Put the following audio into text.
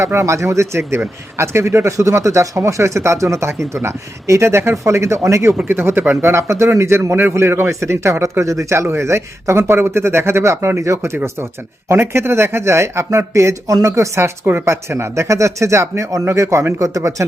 আপনারা মাঝে মধ্যে চেক দেবেন। আজকের ভিডিওটা শুধুমাত্র যার সমস্যা হয়েছে তার জন্য তা কিন্তু না, এটা দেখার ফলে কিন্তু অনেকেই উপকৃত হতে পারেন, কারণ আপনাদেরও নিজের মনের ভুলে এরকম এই সেটিংসটা হঠাৎ করে যদি চালু হয়ে যায় তখন পরবর্তীতে দেখা যাবে আপনারা নিজেও ক্ষতিগ্রস্ত হচ্ছেন। অনেক ক্ষেত্রে দেখা যায় আপনার পেজ অন্য কেউ সার্চ করে পাচ্ছে না, দেখা যাচ্ছে যে আপনি অন্যকে কমেন্ট করতে পারছেন।